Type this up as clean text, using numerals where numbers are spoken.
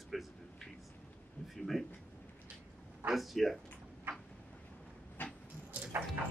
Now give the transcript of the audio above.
President, please, if you may. Just here.